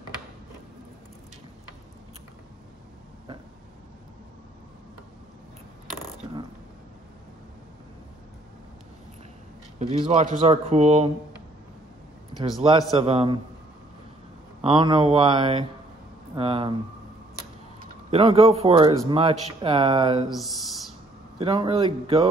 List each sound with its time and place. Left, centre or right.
6.2 s a sound: centre
9.9 s a man's voice: centre
12.6 s a man's voice: centre
14.6 s a man's voice: centre
18.1 s a man's voice: centre
21.4 s a man's voice: centre